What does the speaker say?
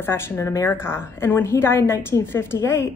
Profession in America. And when he died in 1958,